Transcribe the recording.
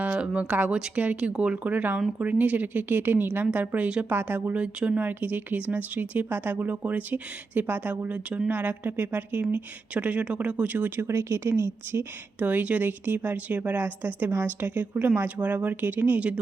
কাগজকে আর কি গোল করে রাউন্ড করে নিয়ে সেটাকে কেটে নিলাম। তারপর এই যে পাতাগুলোর জন্য আর কি, যে ক্রিসমাস ট্রির যে পাতাগুলো করেছি সেই পাতাগুলোর জন্য আর একটা পেপারকে এমনি ছোটো ছোটো করে কুচি কুচি করে কেটে নিচ্ছি। তো এই যে দেখতেই পারছি, এবার আস্তে আস্তে ভাঁজটাকে খুলে মাঝ বরাবর কেটে নিয়ে এই যে।